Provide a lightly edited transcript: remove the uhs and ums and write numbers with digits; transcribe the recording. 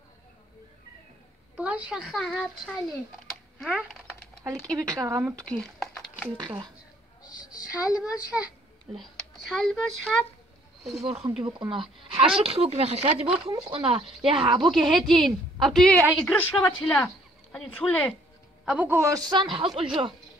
Босаха гьаб цали. Гьа? Гьале кӀибикьа гъамутги. КӀибикьа. Цали боса. Ле. Цали боса гьаб. Гьадин борхунги букӀуна. ХӀашулъ бугеб мехалъ гьадин борхун букӀуна. Я, абуге гьедин. Аб дуе игрушка батила. Гьадин цуле. Абуго сан хӀалтӀул жо.